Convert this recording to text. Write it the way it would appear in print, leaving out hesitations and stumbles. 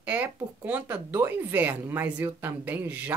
é por conta do inverno, mas eu também já